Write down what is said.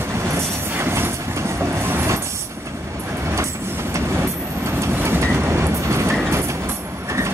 (no speech)